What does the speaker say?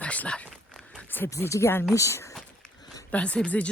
Arkadaşlar, sebzeci gelmiş. Ben sebzeci.